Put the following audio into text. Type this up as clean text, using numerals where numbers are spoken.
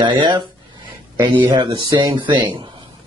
and you have the same thing.